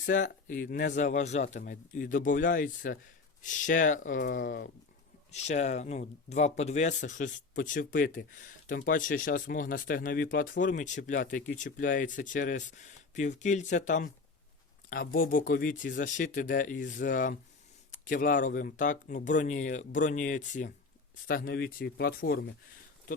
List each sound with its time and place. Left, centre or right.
0.0 s speech: left